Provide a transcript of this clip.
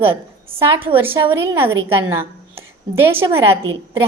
60 वर्षावरील नागरिकांना देशभरातील.